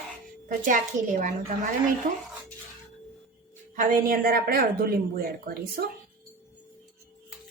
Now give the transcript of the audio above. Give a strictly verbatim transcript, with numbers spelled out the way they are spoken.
તો ચાખી લેવાનું તમારે મીઠું. હવે એની અંદર આપણે અડધું લીંબુ એડ કરીશું.